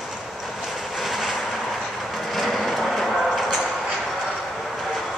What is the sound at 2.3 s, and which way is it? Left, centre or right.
Vehicle, centre.